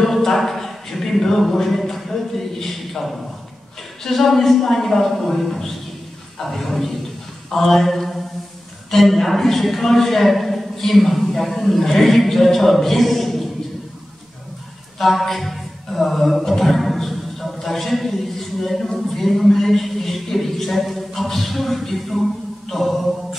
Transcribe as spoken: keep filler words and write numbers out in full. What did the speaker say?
Tak, že by bylo možné takhle ty lidi šikanovat. Ze zaměstnání vás mohli pustit a vyhodit. Ale ten, já bych řekl, že tím, jak ten režim začal běsnit, tak uh, opravdu, takže ty lidi si najednou uvědomili ještě více absurditu toho.